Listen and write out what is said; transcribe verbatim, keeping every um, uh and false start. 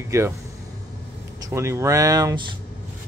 You go. twenty rounds.